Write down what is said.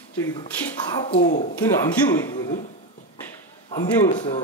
저기 그 키 커갖고 걔는 안 배워 이거든. 안 배웠어.